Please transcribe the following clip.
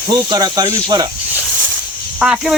શું કરે, કરવી પડે. આટલી.